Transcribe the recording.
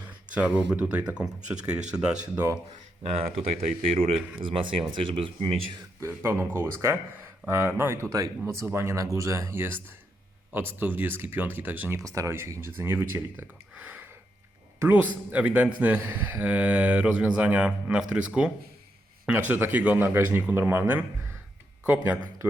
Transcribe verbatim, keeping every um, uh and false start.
Trzeba byłoby tutaj taką poprzeczkę jeszcze dać do e, tutaj tej, tej rury wzmacniającej, żeby mieć pełną kołyskę. E, No i tutaj mocowanie na górze jest od sto dwudziestki piątki, także nie postarali się Chińczycy, nie wycięli tego. Plus ewidentny e, rozwiązania na wtrysku, znaczy takiego na gaźniku normalnym. Kopniak, który